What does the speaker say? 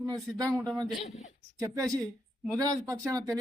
మేము సిద్ధంగా ఉంటామని చెప్పేసి ముదిరాజ్ పక్షాన.